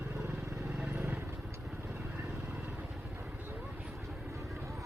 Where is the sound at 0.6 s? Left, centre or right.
Centre.